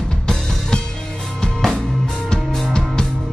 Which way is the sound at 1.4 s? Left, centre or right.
Centre.